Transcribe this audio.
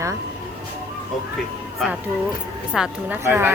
โอเค สาธุ สาธุนะคะ